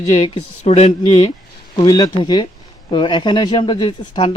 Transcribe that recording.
যে কিছু স্টুডেন্ট নিয়ে কুমিল্লা থেকে, তো এখানে এসে আমরা যে স্থানটা।